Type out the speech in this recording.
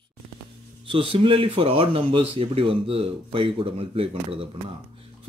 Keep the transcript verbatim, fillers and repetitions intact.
So similarly for odd numbers எப்படி வந்து five கூட மல்டிப்ளை பண்ணுறது அப்படின்னா.